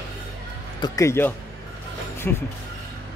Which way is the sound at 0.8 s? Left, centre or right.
Centre.